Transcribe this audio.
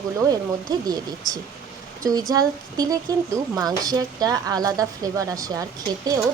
এর মধ্যে দিয়ে দিচ্ছি। চুইঝাল দিলে কিন্তু মাংসে একটা আলাদা ফ্লেভার আসে আর খেতেও।